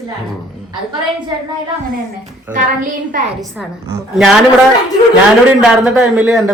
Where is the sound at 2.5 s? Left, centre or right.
Right.